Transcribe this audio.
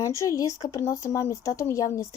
Меншою Лізка приносить мамі з татом явні.